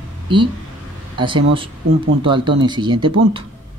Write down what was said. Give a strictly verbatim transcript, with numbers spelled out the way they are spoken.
Y hacemos un punto alto en el siguiente punto.